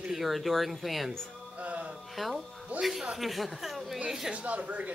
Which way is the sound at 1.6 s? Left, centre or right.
Right.